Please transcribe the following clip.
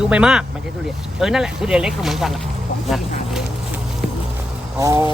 ยุไม่มากไม่ใช่ทุเรียนเออนั่นแหละทุเรียนเล็กก็เหมือนกันล่ะ 2 ปี 5 เดือน อ๋อ